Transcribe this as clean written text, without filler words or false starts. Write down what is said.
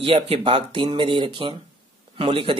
ये आपके भाग 3 में दे रखी हैं। मौलिक।